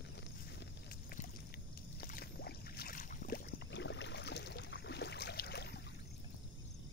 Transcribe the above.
(no speech)